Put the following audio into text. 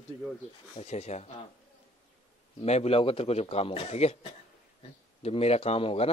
ठीक है, ओके। अच्छा अच्छा, हाँ। मैं बुलाऊंगा तेरे को जब काम होगा, ठीक है? जब मेरा काम होगा ना।